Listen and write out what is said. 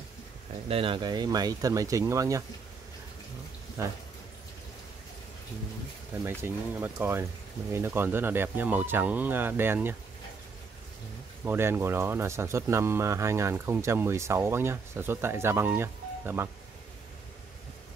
Đấy, đây là cái máy thân máy chính các bác nhá. Đây. Thân máy chính các bác coi này, máy nó còn rất là đẹp nhá, màu trắng đen nhá. Model của nó là sản xuất năm 2016 bác nhá, sản xuất tại Gia Băng nhá, Gia Băng.